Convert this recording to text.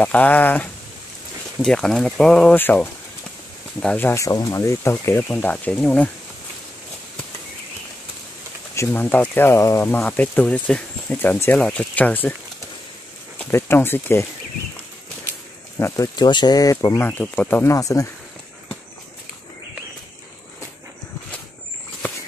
Cả giờ khả năng là bó sầu đã ra sầu mà đi tàu kể là phần đã chế nhau nữa chỉ mang tao theo mà bé tu chứ nó chọn chế là cho trời chứ bé trong chứ chị là tôi chúa sẽ bỏ mà tôi bỏ tao nó chứ nữa.